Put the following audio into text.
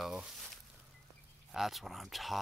That's what I'm talking.